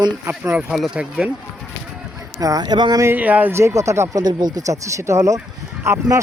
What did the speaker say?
আপনারা ভালো থাকবেন। এবং আমি যে কথাটা আপনাদের বলতে চাচ্ছি সেটা হলো, আপনার।